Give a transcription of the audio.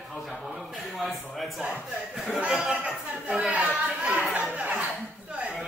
头食无用另外一手在抓。对对对，还有那个撑的，对啊，对。